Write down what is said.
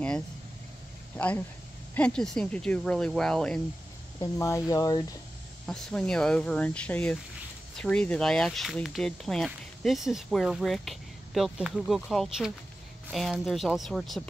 Is. Pentas seem to do really well in my yard. I'll swing you over and show you three that I actually did plant. This is where Rick built the hugelkultur, and there's all sorts of